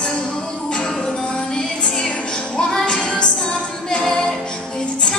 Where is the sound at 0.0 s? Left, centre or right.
Left.